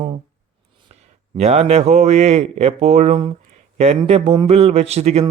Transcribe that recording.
ഞാൻ യഹോവയെ എപ്പോഴും എന്റെ മുമ്പിൽ വച്ചിരിക്കുന്നു.